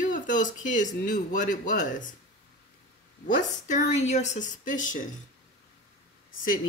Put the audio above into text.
Few of those kids knew what it was. What's stirring your suspicion? Sydney.